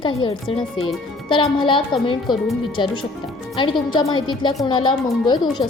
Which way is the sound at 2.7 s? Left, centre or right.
Centre.